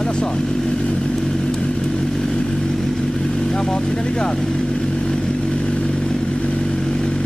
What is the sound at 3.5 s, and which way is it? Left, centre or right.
Speech, centre.